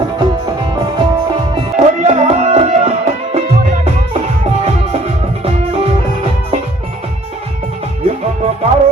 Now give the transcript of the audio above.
Khodiyar.